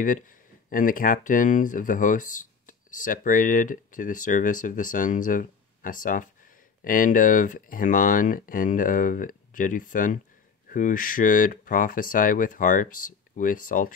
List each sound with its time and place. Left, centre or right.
0.7 s speech: left